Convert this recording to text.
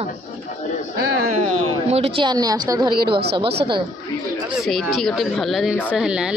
ମୁଁ ଏଠୁ ଚେୟାର ନେଇ ଆସୁଛି, ତାକୁ ଧରିକି ଏଠି ବସ, ବସ ତାକୁ। ସେଇଠି ଗୋଟେ ଭଲ ଜିନିଷ ହେଲା।